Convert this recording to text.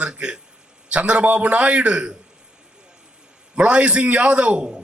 Chandrababu Naidu, Mulayam Singh Yadav.